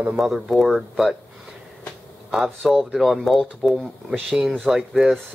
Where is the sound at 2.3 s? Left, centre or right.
Centre.